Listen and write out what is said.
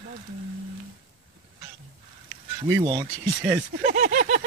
We won't, he says.